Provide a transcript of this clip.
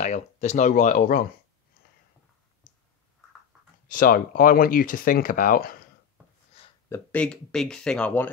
There's no right or wrong. So I want you to think about the big, big thing I want.